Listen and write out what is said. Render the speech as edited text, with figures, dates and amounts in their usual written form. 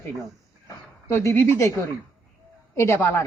তো দিবি বিদায় করি, এটা বালা।